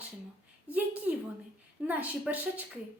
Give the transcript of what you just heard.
Які вони, наші першачки.